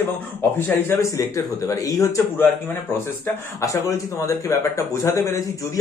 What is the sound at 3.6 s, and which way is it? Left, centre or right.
Speech, left.